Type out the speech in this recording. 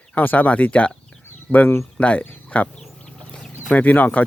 เฮาสามารถที่จะเบิ่งได้ครับ เพื่อให้พี่น้องเข้า